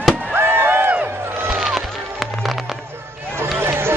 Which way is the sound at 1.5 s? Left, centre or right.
Centre.